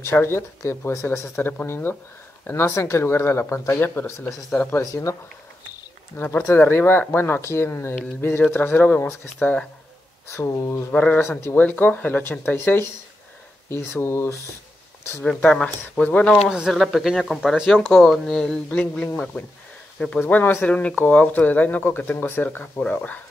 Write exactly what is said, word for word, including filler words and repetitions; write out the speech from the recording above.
Charget, que pues se las estaré poniendo. No sé en qué lugar de la pantalla, pero se las estará apareciendo. En la parte de arriba, bueno, aquí en el vidrio trasero vemos que está sus barreras antivuelco, el ochenta y seis, y sus, sus ventanas. Pues bueno, vamos a hacer la pequeña comparación con el Bling Bling McQueen, que pues bueno, es el único auto de Dinoco que tengo cerca por ahora.